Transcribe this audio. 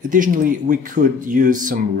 Additionally, we could use some